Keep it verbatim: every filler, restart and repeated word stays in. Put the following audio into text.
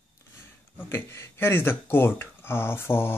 Okay, here is the code uh, for.